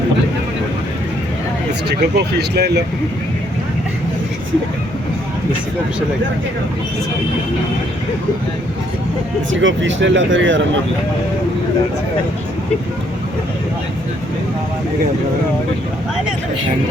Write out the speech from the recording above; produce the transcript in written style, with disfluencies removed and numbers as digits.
ഡിസ്ട്രിക്റ്റൊക്കെ ഒഫീഷ്യലായല്ലോ. District ഒഫീഷ്യലായി. District ഒഫീഷ്യലല്ലാത്തൊരു കയറാൻ പറ്റില്ല.